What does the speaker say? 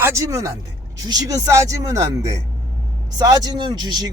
싸지면 안 돼. 주식은 싸지면 안 돼. 싸지는 주식.